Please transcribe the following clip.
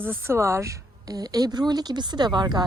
Kırmızısı var. Ebruli gibisi de var galiba.